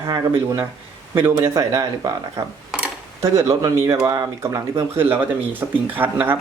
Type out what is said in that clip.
5ก็ไม่รู้นะ ไม่รู้มันจะใส่ได้หรือเปล่านะครับ ถ้าเกิดรถมันมีแบบว่ามีกำลังที่เพิ่มขึ้นแล้วก็จะมีสปริงคลัตช์นะครับ